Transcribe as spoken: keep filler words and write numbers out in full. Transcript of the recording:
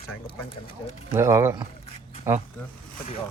สายก็ปั้นกัน เดี๋ยวออกก็ เอา พอดีออก.